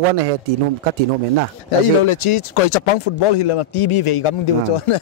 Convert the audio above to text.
One ahi ti nom, ka ti nom e na. Ahilou le chi koi chapang football hi le TB vei gam diu chu.